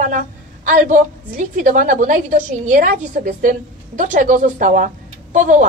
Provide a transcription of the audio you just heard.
Albo zlikwidowana, bo najwidoczniej nie radzi sobie z tym, do czego została powołana.